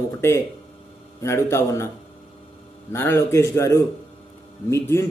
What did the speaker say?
ఒకటే నేను అడుగుతా ఉన్నా, నారా లోకేష్ గారు, మీ దీంట్లో.